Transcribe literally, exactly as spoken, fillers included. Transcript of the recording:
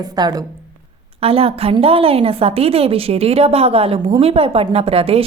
చేస్తాడు. అలా ఖండాలైన సతీదేవి శరీర భాగాలు భూమిపై పడిన ప్రదేశం.